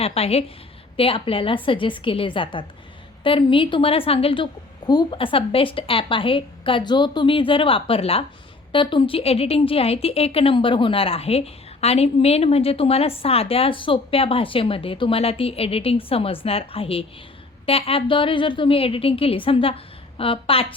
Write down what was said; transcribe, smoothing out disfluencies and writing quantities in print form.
App आहे ते आपल्याला सजेस्ट केले जातात. तर मी तुम्हाला सांगेल, जो खूप असा बेस्ट ॲप आहे का जो तुम्ही जर वापरला तर तुमची एडिटिंग जी आहे ती एक नंबर होणार आहे आणि मेन म्हणजे तुम्हाला साध्या सोप्या भाषेमध्ये तुम्हाला ती एडिटिंग समजणार आहे. त्या ॲपद्वारे जर तुम्ही एडिटिंग केली, समजा 5.